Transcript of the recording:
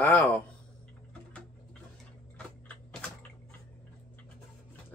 Wow.